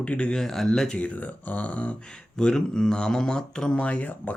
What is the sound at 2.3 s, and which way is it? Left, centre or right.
Speech, centre.